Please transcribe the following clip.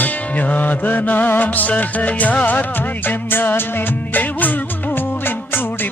അജ്ഞാതനാം സഹയാത്രികൻ ഞാൻ നിന്റെ ഉൾപ്പൂവിൻ.